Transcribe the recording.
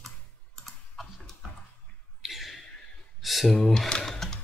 So.